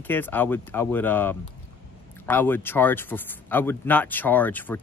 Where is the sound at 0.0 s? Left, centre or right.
Centre.